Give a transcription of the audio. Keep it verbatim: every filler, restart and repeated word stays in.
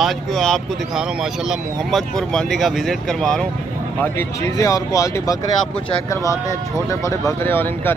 आज को आपको दिखा रहा हूँ माशाल्लाह मोहम्मदपुर मंडी का विज़िट करवा रहा हूँ। बाकी चीज़ें और क्वालिटी बकरे आपको चेक करवाते हैं, छोटे बड़े बकरे और इनका।